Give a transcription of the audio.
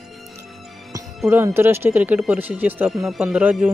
पुढं आंतरराष्ट्रीय क्रिकेट परिषदेची स्थापना 15 जून.